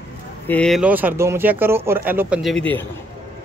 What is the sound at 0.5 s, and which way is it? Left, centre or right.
Speech, centre.